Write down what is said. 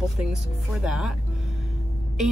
Things for that.